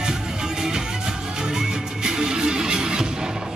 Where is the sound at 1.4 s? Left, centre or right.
Centre.